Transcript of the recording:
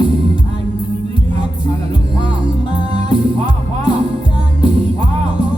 เอาละลูกพ่อ พ่อพ่อ พ่อ